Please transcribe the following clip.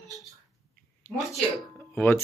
Мурчик. Вот.